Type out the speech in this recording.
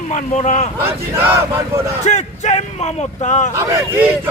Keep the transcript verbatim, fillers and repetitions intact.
মানবো না। ছি, ছি, মমতা।